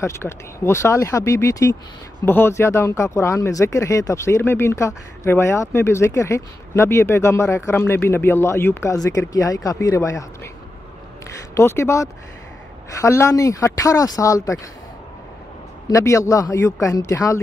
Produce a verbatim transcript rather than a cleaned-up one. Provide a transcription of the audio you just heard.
खर्च करती। वो सालिहा बीबी थी, बहुत ज़्यादा उनका कुरान में ज़िक्र है, तफसीर में भी इनका, रिवायात में भी ज़िक्र है। नबी पैगम्बर अकरम ने भी नबी अल्लाह अय्यूब का ज़िक्र किया है काफ़ी रिवायात में। तो उसके बाद अल्लाह ने अट्ठारह साल तक नबी अल्लाह अय्यूब का इम्तिहान।